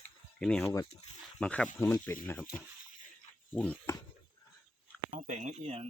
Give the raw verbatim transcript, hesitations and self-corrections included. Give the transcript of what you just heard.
ทีนี้เขาก็บังคับให้มันเป็นนะครับ วุ่น เอาแปลงไว้อีนั่น